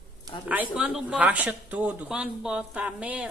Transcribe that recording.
Aí quando bota, racha tudo. Quando bota a meia.